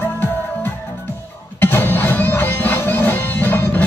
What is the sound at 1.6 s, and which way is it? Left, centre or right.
Music, left.